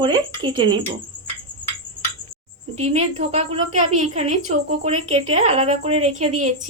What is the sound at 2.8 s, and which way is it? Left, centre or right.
A woman's voice, centre.